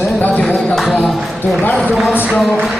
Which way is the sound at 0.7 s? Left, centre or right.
Centre.